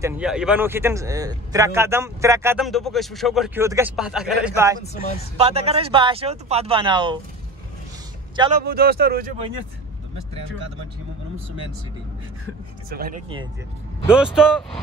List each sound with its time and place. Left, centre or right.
0.0 s a man's voice: centre
5.4 s speech: right
8.5 s speech: right
12.9 s speech: right
14.1 s a man's voice: centre